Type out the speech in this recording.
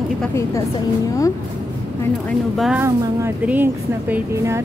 Ipakita sa inyo ano-ano ba ang mga drinks na pwede natin.